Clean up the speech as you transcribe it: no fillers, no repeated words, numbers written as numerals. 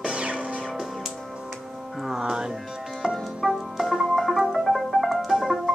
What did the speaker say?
Come on.